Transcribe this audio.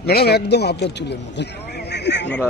Madam একদম আপনার চুলের মতো। আপনারা।